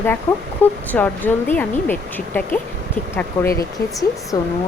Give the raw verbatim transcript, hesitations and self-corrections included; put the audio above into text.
দেখো, খুব চটজলদি আমি বেডশিটটাকে ঠিকঠাক করে রেখেছি। সোনু।